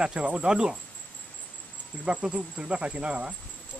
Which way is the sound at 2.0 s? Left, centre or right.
Right.